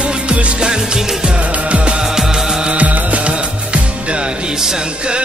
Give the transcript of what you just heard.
Putuskan cinta dari sang.